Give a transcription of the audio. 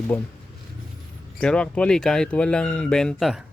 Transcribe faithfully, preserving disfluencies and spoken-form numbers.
Ibon. Pero actually, kahit walang benta,